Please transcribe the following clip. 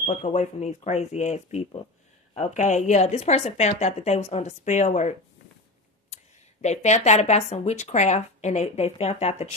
Fuck away from these crazy ass people. Okay, yeah, this person found out that they was under spell work. They found out about some witchcraft, and they found out the